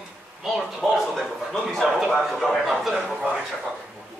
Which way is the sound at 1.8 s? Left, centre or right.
Centre.